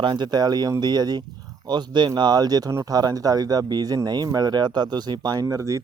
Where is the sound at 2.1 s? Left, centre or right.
Right.